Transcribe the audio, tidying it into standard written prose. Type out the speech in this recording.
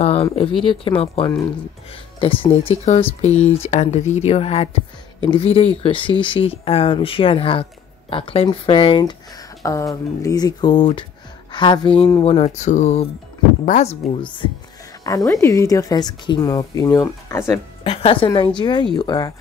A video came up on Destiny Etiko's page, and the video had, in the video you could see she and her acclaimed friend Lizzy Gold having one or two buzzwords. And when the video first came up, you know, as a Nigerian you are,